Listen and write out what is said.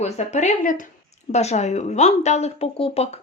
За перегляд. Бажаю вам вдалих покупок.